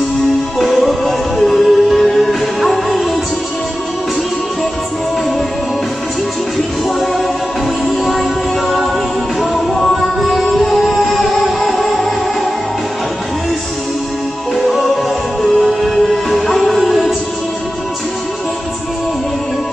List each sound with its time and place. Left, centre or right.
0.6 s music: centre
7.8 s music: centre
15.4 s music: centre